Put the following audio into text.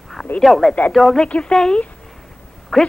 Honey, don't let that dog lick your face. Chris